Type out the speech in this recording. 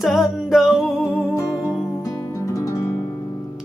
戰鬥。